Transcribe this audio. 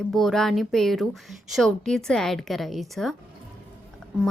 बोरा आणि पेरू शेवटीच ॲड करायचं.